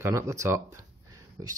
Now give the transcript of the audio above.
At the top, which